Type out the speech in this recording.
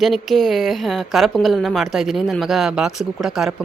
ಮಧ್ಯಾಹ್ನಕ್ಕೆ ಖಾರ ಪೊಂಗಲನ್ನು ಮಾಡ್ತಾಯಿದ್ದೀನಿ. ನನ್ನ ಮಗ ಬಾಕ್ಸ್ಗೂ ಕೂಡ ಖಾರ.